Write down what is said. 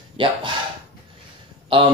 Yep.